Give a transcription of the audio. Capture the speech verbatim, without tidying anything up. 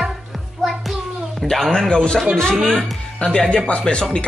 Buat ini. Jangan, nggak usah kalau di sini. Nanti aja pas besok di.